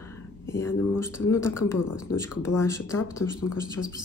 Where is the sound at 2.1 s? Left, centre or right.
Left.